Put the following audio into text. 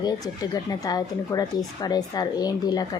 చెట్టు కట్టిన తాయెత్తుని కూడా తీసి పడేస్తారు. ఏంటి ఇలా?